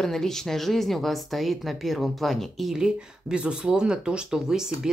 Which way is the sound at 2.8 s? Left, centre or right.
Centre.